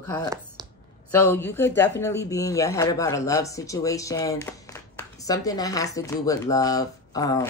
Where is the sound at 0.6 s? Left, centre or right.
Centre.